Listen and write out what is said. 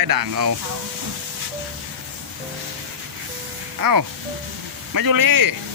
ด่างเอา เอ้า มายุรี